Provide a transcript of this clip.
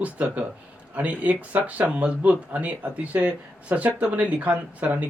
पुस्तकं आणि एक सक्षम, मजबूत आणि अतिशय सशक्तपणे लिखाण सरांनी.